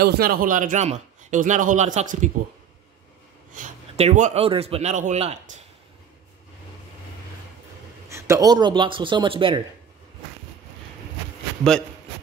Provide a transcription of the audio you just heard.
It was not a whole lot of drama. It was not a whole lot of toxic people. There were odors, but not a whole lot. The old Roblox was so much better. But